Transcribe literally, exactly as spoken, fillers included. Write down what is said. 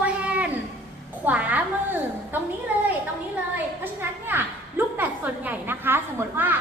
Forehand ขวามือ ตรงนี้เลย ตรงนี้เลย เพราะฉะนั้นเนี่ยลูกแบดส่วนใหญ่นะคะ สมมติว่า